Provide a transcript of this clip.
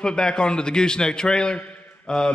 Put back onto the gooseneck trailer.